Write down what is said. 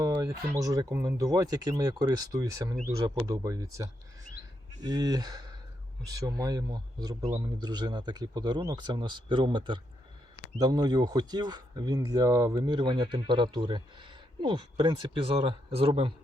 Які можу рекомендувати, якими я користуюся, мені дуже подобаються. І все маємо. Зробила мені дружина такий подарунок. Це в нас пірометр. Давно його хотів, він для вимірювання температури. Ну, в принципі, зараз зробимо.